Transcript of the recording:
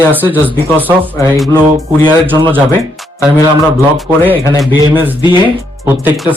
আছে, just because of এগুলো কুরিয়ারের জন্য যাবে। তার মিলে আমরা ব্লক করে এখানে বিএমএস দিয়ে প্রত্যেকটা।